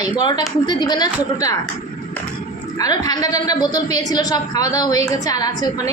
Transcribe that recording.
বড়টা খুলতে দিবে না, ছোটটা। আরও ঠান্ডা ঠান্ডা বোতল পেয়েছিল, সব খাওয়া দাওয়া হয়ে গেছে, আর আছে ওখানে।